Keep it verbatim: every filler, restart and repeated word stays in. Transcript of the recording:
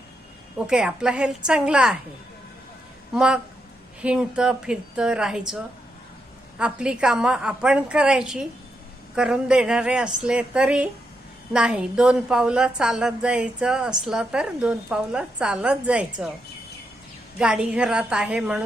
Okay, आपलं health चांगलं आहे. मग हिंडतं फिरतं राहायचं, आपली कामं आपण करायची, करून देणारे असले तरी नाही. दोन पावलं चालत जायचं असलं तर दोन पावलं चालत जायचं. गाडी घरात आहे म्हणून.